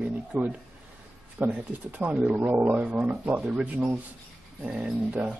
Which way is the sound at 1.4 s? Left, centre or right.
Right.